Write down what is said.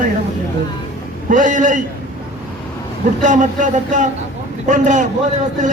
இடம்பெற்றிருக்கிறது. புகையிலை, குட்கா, மட்கா, தட்கா போன்ற போதை வஸ்துகளை.